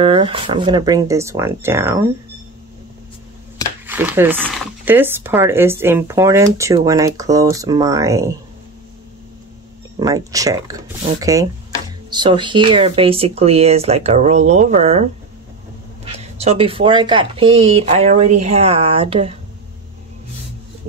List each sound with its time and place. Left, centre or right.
0.0 s speech: centre
3.8 s speech: centre
9.9 s speech: centre
16.3 s speech: centre